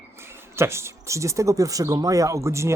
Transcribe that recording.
Cześć! 31 maja o godzinie